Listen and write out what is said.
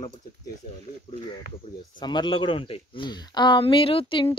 ఉన్నప్పుడు చెక్ చేసేవాళ్ళు, ఇప్పుడు అప్పుడప్పుడు చేస్తారు. సమ్మర్లో కూడా ఉంటాయి. మీరు తింటే.